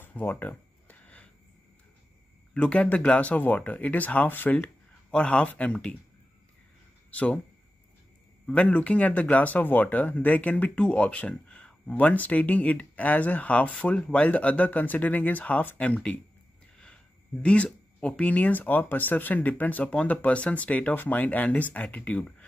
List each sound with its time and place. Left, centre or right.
0.0 s a sound: left
2.5 s speech: centre
5.1 s speech: centre
7.1 s speech: centre
8.5 s speech: centre
16.7 s a sound: centre
18.0 s speech: centre